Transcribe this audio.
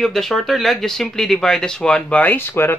Of the shorter leg, just simply divide this one by square root.